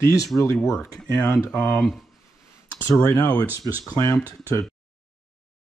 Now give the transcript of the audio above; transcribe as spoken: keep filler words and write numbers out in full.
These really work. And, um, so right now it's just clamped to